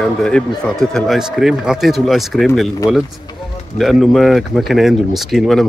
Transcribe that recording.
عندها ابن فاعطيتها الايس كريم، أعطيته الايس كريم للولد لأنه ما كان عنده المسكين، وأنا.